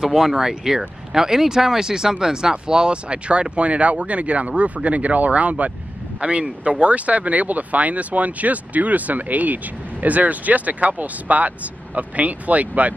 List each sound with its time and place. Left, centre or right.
0.0 s speech: centre; by 12.9 s right